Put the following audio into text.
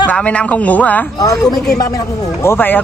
30 năm không ngủ hả? Ờ, cô Minh Kim 30 năm không ngủ. Ủa vậy?